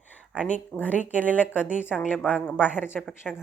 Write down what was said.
आणि घरी केलेल्या कधीही चांगले बाहेरच्यापेक्षा.